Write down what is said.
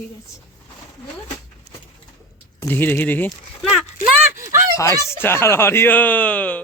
দেখি দেখি দেখি। না না। 5 star Oreo.